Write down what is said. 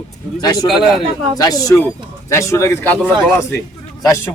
400 টাকা, 400, 400 টাকা কাতলা দল আছে 400।